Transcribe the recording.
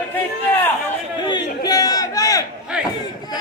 Now!